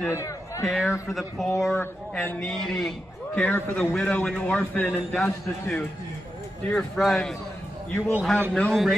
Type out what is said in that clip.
Care for the poor and needy. Care for the widow and orphan and destitute. Dear friends, you will have no